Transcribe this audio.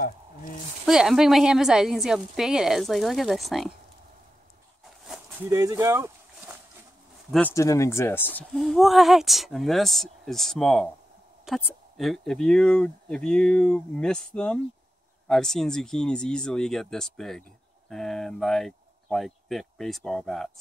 I mean, Look at, I'm putting my hand beside it. You can see how big it is. Like, look at this thing. 2 days ago, this didn't exist. What? And this is small. That's if you miss them, I've seen zucchinis easily get this big and like thick baseball bats.